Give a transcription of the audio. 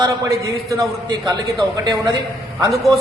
ఆధారపడి జీవిస్తున్న వృత్తి కల్లుగీత ఒకటే ఉన్నది. అందుకోసం.